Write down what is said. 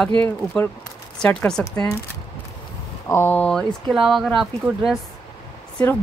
के ऊपर सेट कर सकते हैं। और इसके अलावा अगर आपकी कोई ड्रेस सिर्फ।